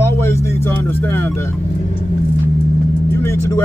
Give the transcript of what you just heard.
Always need to understand that you need to do